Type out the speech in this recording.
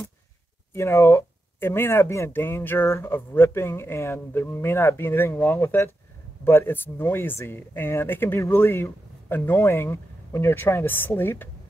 You know, it may not be in danger of ripping and there may not be anything wrong with it, but it's noisy and it can be really annoying when you're trying to sleep.